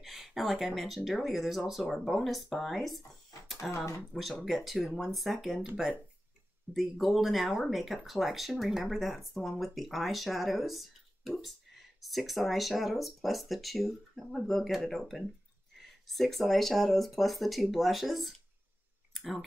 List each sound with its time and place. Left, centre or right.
0.0 s speech: centre
3.7 s speech: left
4.1 s speech: centre
6.7 s speech: centre
19.1 s clicking: centre